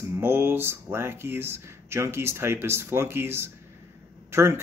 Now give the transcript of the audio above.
Moles, lackeys, junkies, typists, flunkies,